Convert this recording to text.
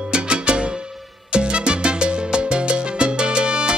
(no speech)